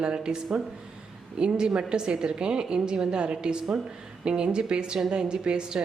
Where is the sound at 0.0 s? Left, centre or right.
Right.